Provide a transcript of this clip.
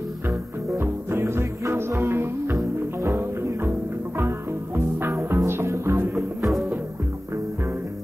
Music is a mood for you, children.